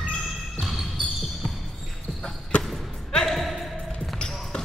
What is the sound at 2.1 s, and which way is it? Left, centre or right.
Basketball bounce, centre.